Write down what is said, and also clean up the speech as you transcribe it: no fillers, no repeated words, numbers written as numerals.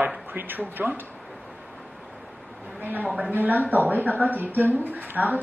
Triquetral joint. Đây là một bệnh nhân lớn tuổi và có triệu chứng ở cái.